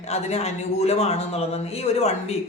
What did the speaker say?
അതിന് അനുകൂലമാണ് എന്നുള്ളതാണ്. ഈ ഒരു 1 വീക്ക്.